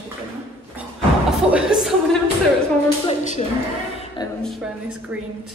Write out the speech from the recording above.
I thought it was someone else there, it was my reflection. And I'm just wearing this green.